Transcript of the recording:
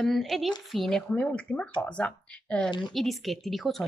Ed infine, come ultima cosa, i dischetti di cotone.